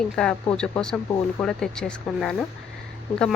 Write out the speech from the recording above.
ఇంకా పూజ కోసం పువ్వులు కూడా తెచ్చేసుకున్నాను. ఇంకా.